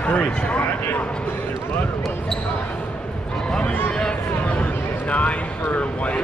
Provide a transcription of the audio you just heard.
3. 9 for white.